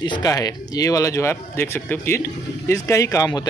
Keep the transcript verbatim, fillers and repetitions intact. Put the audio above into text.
इसका है, ये वाला जो है आप देख सकते हो किट, इसका ही काम होता है।